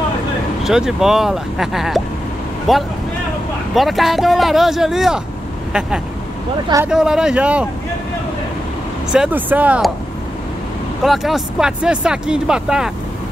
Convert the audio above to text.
Show de bola. Bora carregar o laranja ali, ó. Bora carregar o laranjão. Sedução. Colocar uns 400 saquinhos de batata.